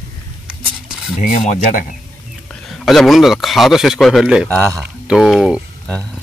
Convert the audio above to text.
ভেঙে মজাটা খা। আচ্ছা বলুন দাদা, খাওয়া তো শেষ করে ফেললে। আহা। তো।